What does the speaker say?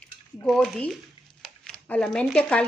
ಗೋಧಿ ಅಲ್ಲ, ಮೆಂತ್ಯ ಕಾಲು.